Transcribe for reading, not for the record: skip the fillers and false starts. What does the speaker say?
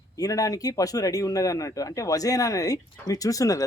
ఈనడానికి పశువు రెడీ ఉన్నది అన్నట్టు. అంటే వజైనా అనేది మీరు చూస్తున్నారు కదా.